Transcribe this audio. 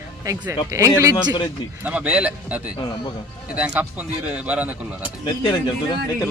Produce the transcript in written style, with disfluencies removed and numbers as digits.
Exact. ಎಂಕ್ಲು ಇಜ್ಜಿ. ನಮ್ಮ ಬೇಲೆ ಅದೇ. ಹಾ, ಬೊಕ. ಇದು ಕಪ್ಪು ನೀರು ಬರಂದೆ ಕುಲ್ಲರ ಅದೇ. ನೆತ್ತೆರಂಜ ನೆತ್ತೆರ.